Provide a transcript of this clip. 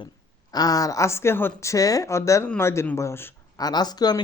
আর আজকে হচ্ছে ওদের 9 দিন বয়স। আর আজকেও আমি